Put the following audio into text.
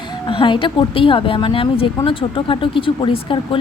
হ্যাঁ, এটা করতেই হবে। মানে আমি যে কোনো ছোটোখাটো কিছু পরিষ্কার করলে।